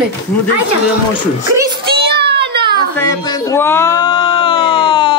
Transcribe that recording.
Nu deschide moșul. Cristiana! Asta e pentru Wow!